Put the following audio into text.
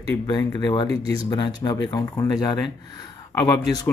Bank रेवाली, जिस branch में आप अकाउंट खोलने जा रहे हैं। अब आप जिसको